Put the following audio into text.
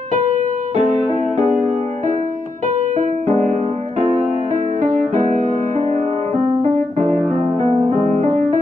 (no speech)